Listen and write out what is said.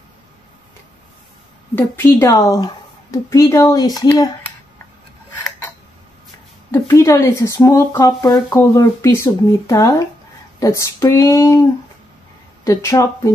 The pedal. The pedal is here. The pedal is a small copper colored piece of metal that spring the trap when